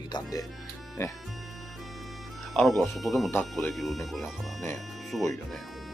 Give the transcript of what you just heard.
きたんで、ね。あの子は外でも抱っこできる猫やからね、すごいよね。ほんま。